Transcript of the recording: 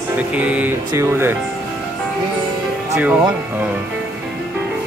欲去州咧，州，哦。